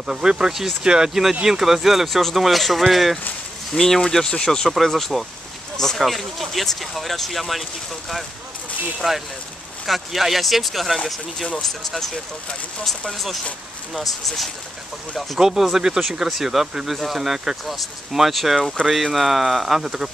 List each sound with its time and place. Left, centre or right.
0.0 s speech: centre
4.6 s speech: centre
9.0 s speech: centre
13.9 s speech: centre
15.1 s speech: centre